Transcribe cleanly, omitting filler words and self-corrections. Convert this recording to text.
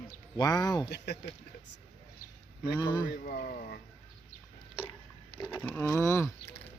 ว้าว Mekong River. อืม.